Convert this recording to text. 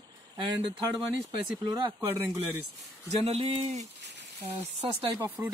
And third one is Passiflora quadrangularis. Generally, such type of fruit